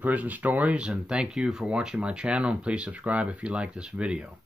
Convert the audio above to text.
Prison Stories, and thank you for watching my channel, and please subscribe if you like this video.